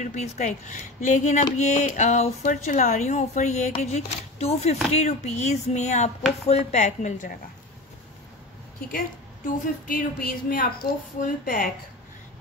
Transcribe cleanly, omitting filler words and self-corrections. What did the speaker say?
Rupees का एक। लेकिन अब ये ऑफ़र चला रही हूँ। ऑफ़र ये है कि जी 250 रुपीज़ में आपको फुल पैक मिल जाएगा, ठीक है। 250 रुपीज़ में आपको फुल पैक।